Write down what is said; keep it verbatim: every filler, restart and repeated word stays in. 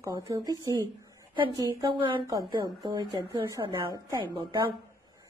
Có thương tích gì. Thậm chí công an còn tưởng tôi chấn thương sọ não chảy máu trong.